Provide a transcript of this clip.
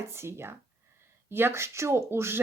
Якщо уже